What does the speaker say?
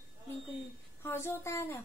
Mình cùng hò dô ta nào.